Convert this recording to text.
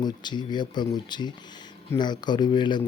வேப்பங்குச்சி, கருவேலங்குச்சி.